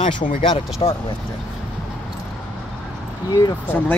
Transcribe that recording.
Nice when we got it to start with. Beautiful. Some